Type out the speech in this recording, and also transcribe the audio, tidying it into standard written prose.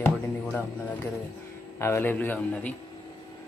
చేయబడింది కూడా మన దగ్గర అవైలబుల్గా ఉన్నది.